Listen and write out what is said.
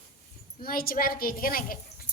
म्हैची बारकी आहे का नाही?